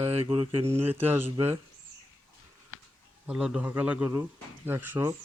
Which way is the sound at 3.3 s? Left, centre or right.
Centre.